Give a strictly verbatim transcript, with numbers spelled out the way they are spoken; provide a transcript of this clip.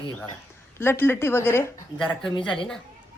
हे बघा. लटलटी वगैरे. जरा कमी झाली ना.